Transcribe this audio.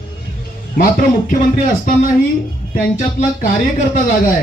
मात्र मुख्यमंत्री असतानाही त्यांच्यातला कार्यकर्ता जागा आहे.